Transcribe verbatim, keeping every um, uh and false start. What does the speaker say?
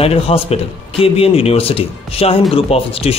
United Hospital, K B N University, Shaheen Group of Institutions.